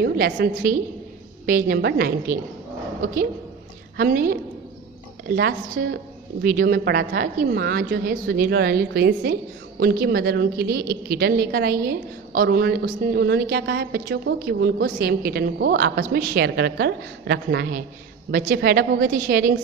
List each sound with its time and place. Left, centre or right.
0.0 s a woman's voice: right
3.9 s a woman's voice: right